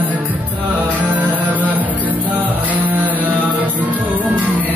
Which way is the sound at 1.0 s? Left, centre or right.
Right.